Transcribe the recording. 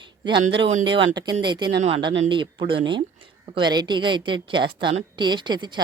ఇది అందరూ వండే వంట కింద అయితే నేను వండనండి ఎప్పుడూని. ఒక వెరైటీగా అయితే చేస్తాను. టేస్ట్ అయితే.